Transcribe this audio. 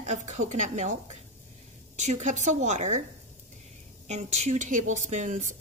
Of coconut milk, 2 cups of water, and 2 tablespoons